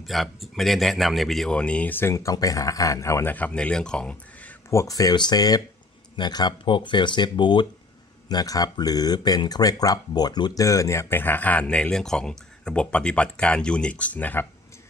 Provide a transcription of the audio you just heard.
ไม่ได้แนะนำในวิดีโอนี้ ซึ่งต้องไปหาอ่านเอานะครับ ในเรื่องของ พวก fail safe นะครับ พวก fail safe boot นะครับ หรือเป็นเรียก GRUB bootloader เนี่ยไปหาอ่านในเรื่องของระบบปฏิบัติการ Unix นะครับ